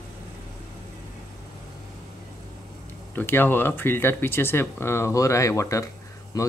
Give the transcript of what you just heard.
तो क्या होगा, फिल्टर पीछे से हो रहा है वाटर, मगर।